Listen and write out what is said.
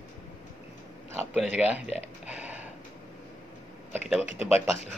Apa nak cakap? Sekejap. Okay, tak apa, kita bypass dulu.